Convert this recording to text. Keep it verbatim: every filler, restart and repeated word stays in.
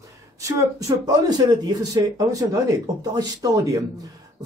So so Paulus het dit hier gesê, ouens, onthou net, op daai stadium.